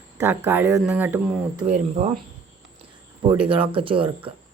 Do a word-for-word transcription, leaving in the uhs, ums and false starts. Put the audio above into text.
തക്കാളി ഒന്നിങ്ങോട്ട് മൂത്ത് വരുമ്പോൾ പൊടികളൊക്കെ ചേർക്കുക.